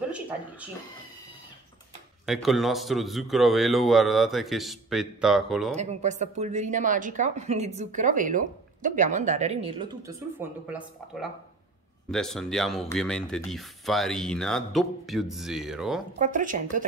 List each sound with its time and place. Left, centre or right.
2.2 s speech: centre
5.8 s speech: right
12.1 s speech: centre
16.2 s speech: right